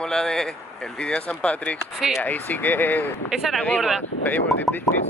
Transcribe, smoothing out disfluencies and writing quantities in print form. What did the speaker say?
La de el vídeo de San Patrick. Sí. Que ahí sí que esa era gorda. Pedimos deep dish pizza.